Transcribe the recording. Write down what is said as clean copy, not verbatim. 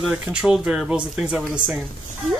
The controlled variables, the things that were the same.